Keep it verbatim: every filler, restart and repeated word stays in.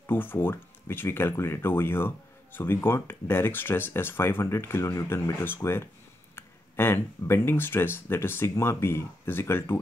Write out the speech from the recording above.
two four, which we calculated over here. So we got direct stress as five hundred kilonewton meter square, and bending stress, that is sigma B, is equal to